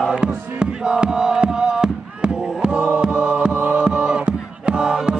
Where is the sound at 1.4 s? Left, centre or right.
Centre.